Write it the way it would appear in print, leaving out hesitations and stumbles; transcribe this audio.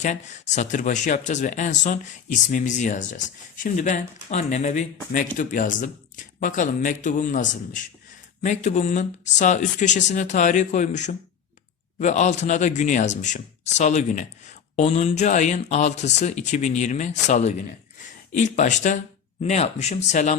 Satır başı yapacağız ve en son ismimizi yazacağız. Şimdi ben anneme bir mektup yazdım. Bakalım mektubum nasılmış. Mektubumun sağ üst köşesine tarihi koymuşum ve altına da günü yazmışım. Salı günü. 10. ayın 6'sı 2020 Salı günü. İlk başta ne yapmışım? Selam.